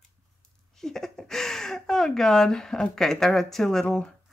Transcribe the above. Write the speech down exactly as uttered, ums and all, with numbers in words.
Yeah. Oh God. Okay, there are two little.